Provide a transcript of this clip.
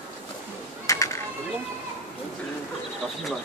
Darf ich mal?